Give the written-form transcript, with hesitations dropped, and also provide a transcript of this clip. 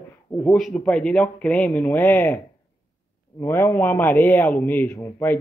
O rosto do pai dele é um creme, não é um amarelo mesmo. O pai